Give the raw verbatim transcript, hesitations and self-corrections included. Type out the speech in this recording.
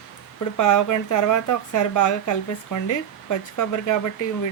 ఇప్పుడు పావు గంట తర్వాత ఒకసారి బాగా కలిపేసుకోండి. పచ్చి కొబ్బరి కాబట్టి.